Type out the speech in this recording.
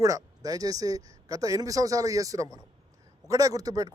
కూడా దయచేసి గత 8 సంవత్సరాలు చేస్తున్నాం మనం. ఒకటే గుర్తుపెట్టుకో.